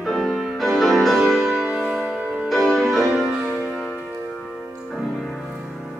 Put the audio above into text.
(no speech)